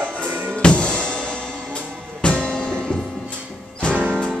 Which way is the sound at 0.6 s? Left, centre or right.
Left.